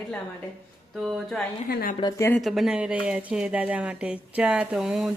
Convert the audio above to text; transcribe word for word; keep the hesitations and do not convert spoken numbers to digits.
એટલા માટે. તો જો અહીંયા છે ને આપણે અત્યારે તો બનાવી રહ્યા છે દાદા માટે ચા. તો હું.